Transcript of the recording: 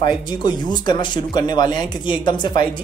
5G को use करना शुरू करने वाले हैं, क्योंकि एकदम से 5G।